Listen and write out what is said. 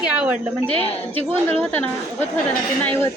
आवडलं, म्हणजे जे गोंधळ होता ना, होत होता ना, ते नाही होत.